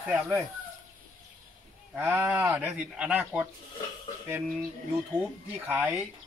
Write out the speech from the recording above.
แซ่บเลย เดี๋ยวสิอนาคตเป็น YouTube ที่ขาย